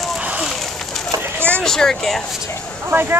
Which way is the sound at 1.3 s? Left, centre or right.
Right.